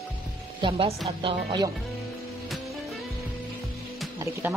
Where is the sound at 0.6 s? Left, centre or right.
Right.